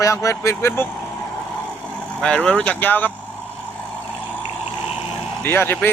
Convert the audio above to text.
ยังเฟซบุ๊ก ไม่รู้จักยาวครับ ดีอาทีพี